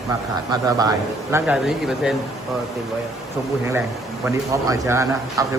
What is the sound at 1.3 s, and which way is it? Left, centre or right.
Speech, centre.